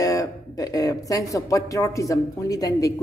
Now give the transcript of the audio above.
sense of patriotism, only then they could.